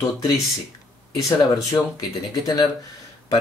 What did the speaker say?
13. Esa es la versión que tenés que tener.